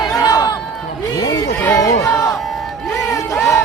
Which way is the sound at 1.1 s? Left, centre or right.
Left.